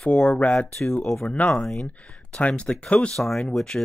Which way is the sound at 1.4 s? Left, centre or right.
Centre.